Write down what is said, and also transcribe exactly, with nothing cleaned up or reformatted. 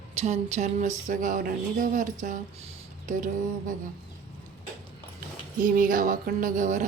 छान छान मस्त गावरानी गवारचा. तर बघा, ही मी गावाकडनं गवार.